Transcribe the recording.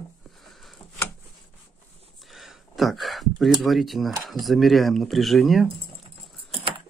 Так, предварительно замеряем напряжение.